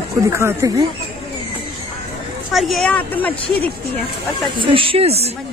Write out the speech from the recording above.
आपको दिखाते हैं। और ये यहाँ पे मच्छी दिखती है और फिशेस।